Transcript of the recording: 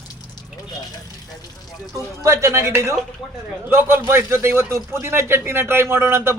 ತುಂಬಾ ಚೆನ್ನಾಗಿದೆ ಇದು. ಲೋಕಲ್ ಬಾಯ್ಸ್ ಜೊತೆ ಇವತ್ತು ಪುದೀನ ಚಟ್ನಿನ ಟ್ರೈ ಮಾಡೋಣ ಅಂತ.